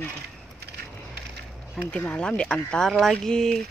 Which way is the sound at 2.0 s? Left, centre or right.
Centre.